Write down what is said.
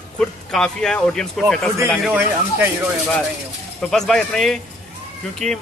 खुद काफ़ी है ऑडियंस को थिएटर्स में लाने के लिए। हम क्या हीरो है बताएंगे। तो बस भाई इतना ही, क्योंकि।